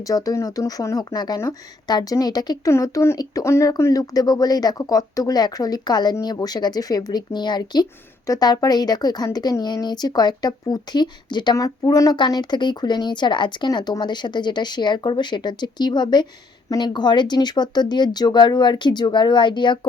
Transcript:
যতই নতুন ফোন হোক না কেন। তার জন্য এটাকে একটু নতুন, একটু অন্যরকম লুক দেবো বলেই দেখো কতগুলো অ্যাক্রিলিক কালার নিয়ে বসে গেছে, ফেব্রিক নিয়ে আর কি। তো তারপর এই দেখো এখান থেকে নিয়ে নিয়েছি কয়েকটা পুঁথি, যেটা আমার পুরনো কানের থেকেই খুলে নিয়েছি। আর আজকে না তোমাদের সাথে যেটা শেয়ার করবো সেটা হচ্ছে কীভাবে মানে ঘরের জিনিসপত্র দিয়ে জোগাড়ু আর কি, জোগাড়ু আইডিয়া।